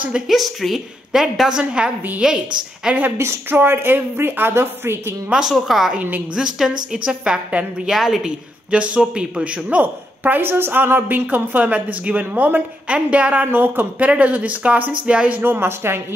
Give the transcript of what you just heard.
In the history that doesn't have V8s and have destroyed every other freaking muscle car in existence. It's a fact and reality, just so people should know. Prices are not being confirmed at this given moment, and there are no competitors to this car since there is no Mustang.